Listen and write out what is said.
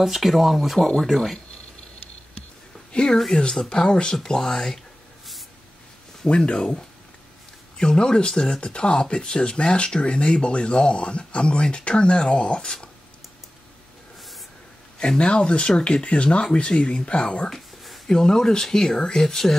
Let's get on with what we're doing. Here is the power supply window. You'll notice that at the top it says master enable is on. I'm going to turn that off. And now the circuit is not receiving power. You'll notice here it says